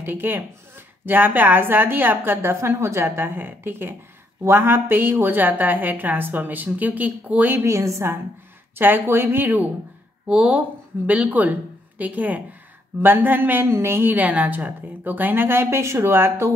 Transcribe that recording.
ठीक है, जहाँ पे आज़ादी आपका दफन हो जाता है, ठीक है, वहाँ पे ही हो जाता है ट्रांसफॉर्मेशन। क्योंकि कोई भी इंसान, चाहे कोई भी रूह, वो बिल्कुल, ठीक है, बंधन में नहीं रहना चाहते। तो कहीं ना कहीं पे शुरुआत तो।